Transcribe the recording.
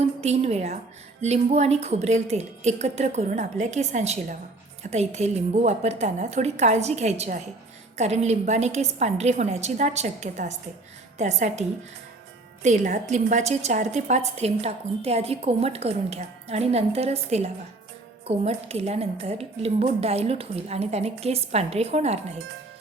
3 वेळा लिंबू आणि खोबरेल तेल एकत्र करून आपल्या केसांशी लावा. आता इथे लिंबू वापरताना थोडी काळजी घ्यायची आहे, कारण लिंबाने केस पांढरे होण्याची दाट शक्यता असते. त्यासाठी तेलात लिंबाचे 4 ते 5 थेंब टाकून ते आधी कोमट करून घ्या आणि नंतरच ते लावा. कोमट केल्यानंतर लिंबू डायल्यूट होईल आणि त्याने केस पांढरे होणार नाहीत.